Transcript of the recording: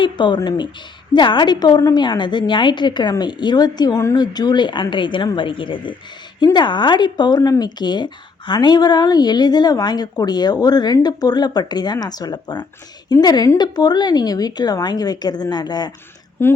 பௌர்ணமி. இந்த ஆடி பௌர்ணமியானது ஞாயிற்றுக்கிழமை 21 ஜூலை அன்றைய தினம் வருகிறது. இந்த ஆடி பௌர்ணமிக்கு அனைவராலும் எளிதில் வாங்கக்கூடிய ஒரு ரெண்டு பொருளை பற்றி தான் நான் சொல்ல போகிறேன். இந்த ரெண்டு பொருளை நீங்கள் வீட்டில் வாங்கி வைக்கிறதுனால.